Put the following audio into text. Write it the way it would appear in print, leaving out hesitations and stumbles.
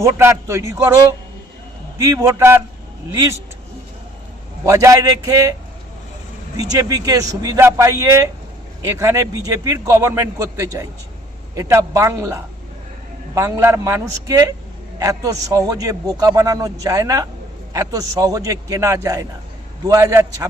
Voter তৈরি করো, D voter list বজায় রেখে বিজেপিকে সুবিধা পাইয়ে এখানে বিজেপির গভর্নমেন্ট করতে চাইছে। এটা বাংলা, বাংলার মানুষকে এত সহজে বোকা বানানো যায় না, এত সহজে কেনা যায় না। 2026।